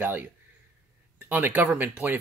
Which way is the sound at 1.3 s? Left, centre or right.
Right.